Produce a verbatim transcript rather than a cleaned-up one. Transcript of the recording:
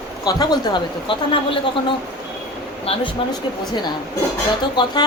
কথা বলতে হবে তো, কথা না বললে কখনো মানুষ মানুষকে বোঝে না। যত কথা।